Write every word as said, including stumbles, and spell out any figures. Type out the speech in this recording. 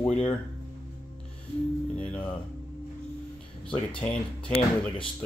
Boy there, and then uh, it's like a tan, tan with like a.